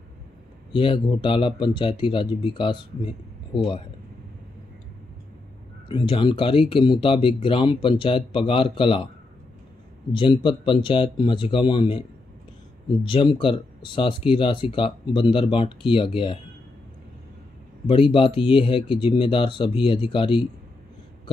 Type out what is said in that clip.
यह घोटाला पंचायती राज विकास में हुआ है। जानकारी के मुताबिक ग्राम पंचायत पगार कला, जनपद पंचायत मझगवां में जमकर शासकीय राशि का बंदरबांट किया गया है। बड़ी बात यह है कि जिम्मेदार सभी अधिकारी।